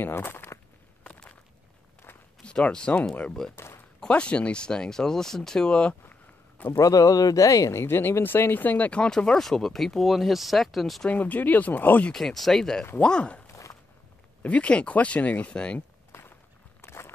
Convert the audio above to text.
You know, start somewhere, but question these things. I was listening to a brother the other day, and he didn't even say anything that controversial, but people in his sect and stream of Judaism were, oh, you can't say that. Why? If you can't question anything,